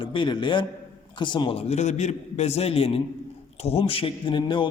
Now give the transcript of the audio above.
Belirleyen kısım olabilir. Ya da bir bezelyenin tohum şeklinin ne olduğu.